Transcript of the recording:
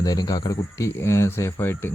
എന്തായാലും കാക്കയുടെ കുട്ടി സേഫായിട്ട്.